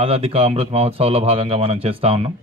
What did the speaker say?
ఆజాదీ కా అమృత్ మహోత్సవ్లో భాగంగా మనం చేస్తూ ఉన్నాం.